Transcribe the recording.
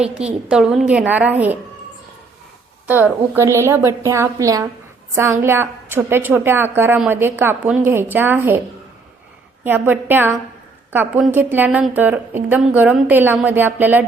की तळून घेणार आहे. तर उकडलेल्या बट्ट्या आपल्या चांगल्या छोट्या छोट्या आकारामध्ये कापून घ्यायच्या आहेत. या बट्ट्या कापून घेतल्यानंतर एकदम गरम तेलामध्ये आपल्याला.